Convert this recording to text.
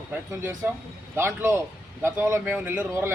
ప్రయత్నం చేశాం. దాంట్లో గతంలో మేము నెల్లూరు రూరల్.